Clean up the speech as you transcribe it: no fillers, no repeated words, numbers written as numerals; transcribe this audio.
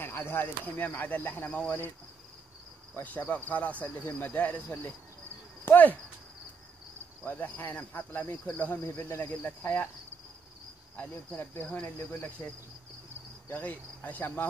عاد هذه الحمية مع ذا اللي إحنا مولين، والشباب خلاص اللي في المدارس واللي ويه، وذحين محطلمين كلهم يبل لنا قلة حياء. اليوم تنبهون اللي يقول لك شيء يغيب عشان ما.